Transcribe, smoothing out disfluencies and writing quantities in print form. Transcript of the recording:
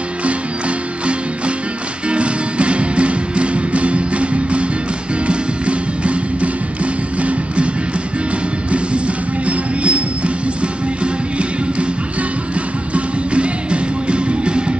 (no speech)